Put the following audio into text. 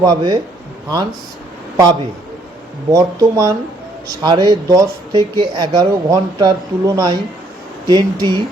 ভাবে হ্রাস পাবে। বর্তমান 10.5 থেকে 11 ঘন্টার তুলনায় ট্রেনটি।